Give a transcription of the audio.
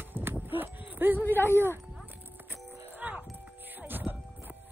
Wir sind wieder hier.